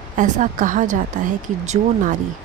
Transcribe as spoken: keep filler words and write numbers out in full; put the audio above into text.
ऐसा कहा जाता है कि जो नारी।